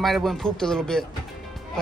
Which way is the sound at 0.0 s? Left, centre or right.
Centre.